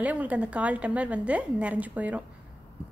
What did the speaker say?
உங்களுக்கு அந்த 1/4 டம்ளர் வந்து நிறைஞ்சு போயிடும்.